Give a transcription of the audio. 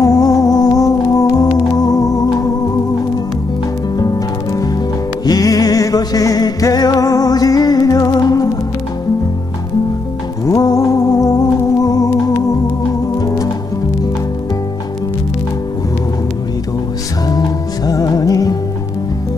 이것이 깨어지면 우리도 산산이.